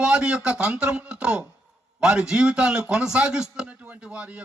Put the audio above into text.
వాది యొక్క తంత్రములతో వారి జీవితాలను కొనసాగిస్తున్నటువంటి వారి.